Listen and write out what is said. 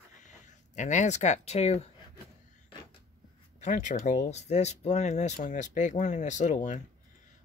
And then it's got two puncture holes. This one and this one, this big one and this little one.